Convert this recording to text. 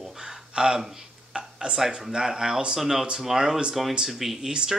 Aside from that, I also know tomorrow is going to be Easter.